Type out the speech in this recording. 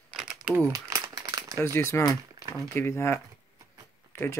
Ooh, those do smell. I'll give you that. Good job.